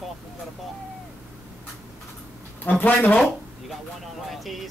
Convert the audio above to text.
I'm playing the hole. You got one on.